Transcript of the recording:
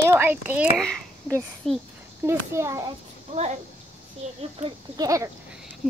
Right there. You can see how it explodes. See if you put it together.